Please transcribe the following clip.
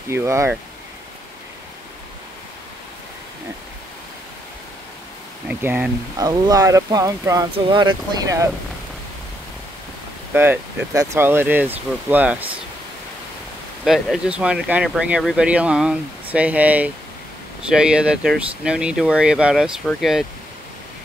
You are. Again, a lot of palm fronds, a lot of cleanup. But if that's all it is, we're blessed. But I just wanted to kind of bring everybody along, say hey, show you that there's no need to worry about us. We're good.